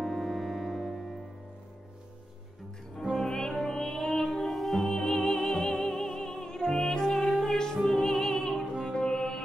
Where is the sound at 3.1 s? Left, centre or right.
Centre.